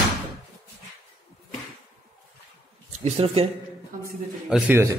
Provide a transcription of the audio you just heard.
इस तरफ क्या है? हम सीधे चलेंगे। अरे सीधा चलेंगे।